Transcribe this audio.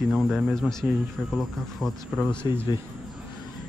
Se não der, mesmo assim a gente vai colocar fotos para vocês verem.